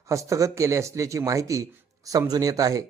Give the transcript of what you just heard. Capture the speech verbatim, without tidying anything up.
हस्तगत केले असल्याची माहिती समजून येत आहे.